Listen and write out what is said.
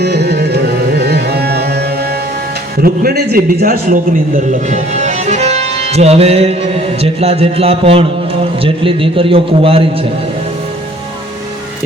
રૂકમિણીજી બીજા શ્લોકની અંદર લખે, જો હવે જેટલા જેટલા પણ જેટલી દીકરીઓ કુંવારી છે.